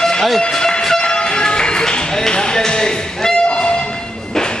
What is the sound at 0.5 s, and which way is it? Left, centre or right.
Music, centre.